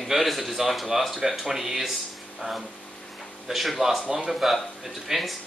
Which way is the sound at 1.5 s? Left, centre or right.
Centre.